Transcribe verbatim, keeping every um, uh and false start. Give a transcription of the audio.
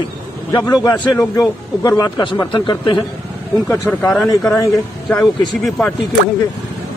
जब लोग ऐसे लोग जो उग्रवाद का समर्थन करते हैं उनका छुटकारा नहीं कराएंगे, चाहे वो किसी भी पार्टी के होंगे।